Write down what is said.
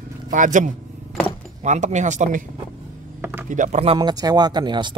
Tajam. Mantep nih Haston nih. Tidak pernah mengecewakan nih Haston.